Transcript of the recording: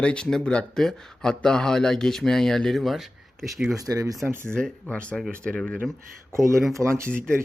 İçinde bıraktı. Hatta hala geçmeyen yerleri var. Keşke gösterebilsem size. Varsa gösterebilirim. Kollarım falan çizikler.